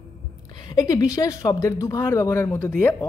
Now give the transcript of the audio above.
একটি বিশেষ শব্দের দুবার ব্যবহারের মধ্যে দিয়ে।